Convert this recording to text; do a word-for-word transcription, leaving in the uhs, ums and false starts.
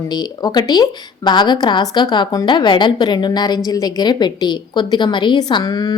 ఒకటి బాగా క్రాస్గా కాకుండా వెడల్పు రెండున్నర ఇంచుల దగ్గరే పెట్టి కొద్దిగా మరీ సన్న.